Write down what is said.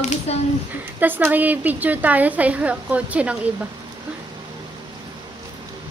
Tapos nakikipicture tayo sa kotse ng iba.